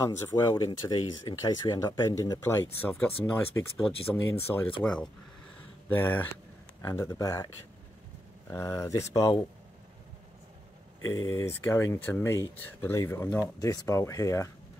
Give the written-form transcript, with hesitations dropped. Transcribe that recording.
Tons of weld into these in case we end up bending the plates. So I've got some nice big splodges on the inside as well, there and at the back. This bolt is going to meet, believe it or not, this bolt here.